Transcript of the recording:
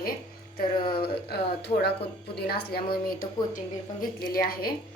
तर थोडा पुदिना असल्यामुळे मी इथं कोथिंबीर पण घेतलेली आहे.